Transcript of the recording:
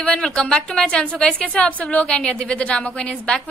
Everyone, welcome back to my channel. So guys, कैसे हो आप सब लोग? And Divya the drama queen is back.